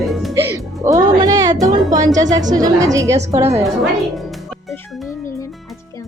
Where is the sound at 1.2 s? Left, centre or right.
Centre.